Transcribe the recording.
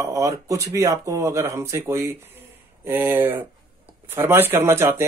और कुछ भी आपको अगर हमसे कोई फरमाइश करना चाहते हैं।